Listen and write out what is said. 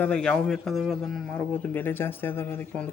ಯಾವಾಗ ಬೇಕಾದಾಗ ಅದನ್ನು ಮಾರಬಹುದು. ಬೆಲೆ ಜಾಸ್ತಿ ಆದಾಗ ಅದಕ್ಕೆ ಒಂದು.